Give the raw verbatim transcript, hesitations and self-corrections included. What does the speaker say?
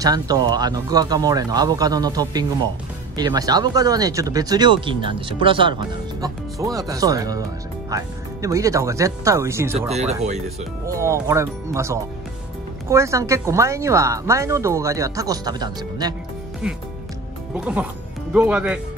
ちゃんとあのグアカモーレのアボカドのトッピングも入れました。アボカドはね、ちょっと別料金なんですよ。プラスアルファになるんですよね。あ、そうだったんですね。そうです、そうなんですよ。はい。でも入れた方が絶対美味しいんですよ。絶対入れた方がいいです。おお、これうまそう。浩平さん結構前には、前の動画ではタコス食べたんですもんね。うん。僕も動画で。